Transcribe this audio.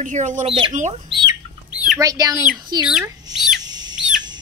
Here a little bit more. Right down in here.